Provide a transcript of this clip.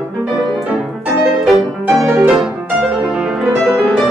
(no speech)